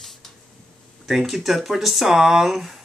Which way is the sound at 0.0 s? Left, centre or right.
Centre.